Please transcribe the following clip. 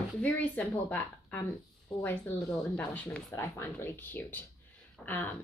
Very simple, but always the little embellishments that I find really cute.